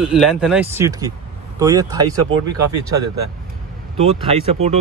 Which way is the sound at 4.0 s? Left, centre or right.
Centre.